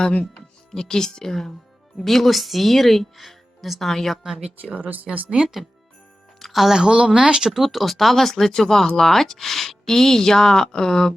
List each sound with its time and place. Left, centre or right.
0.3 s speech: centre
4.4 s speech: right
5.1 s speech: centre
6.4 s speech: centre